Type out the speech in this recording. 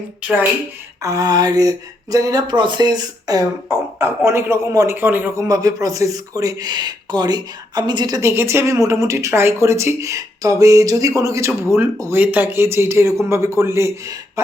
Try. আর জানি না process অনেক রকম, অনেকে অনেক রকমভাবে প্রসেস করে করে। আমি যেটা দেখেছি আমি মোটামুটি ট্রাই করেছি, তবে যদি কোনো কিছু ভুল হয়ে থাকে যে এটা এরকমভাবে করলে বা।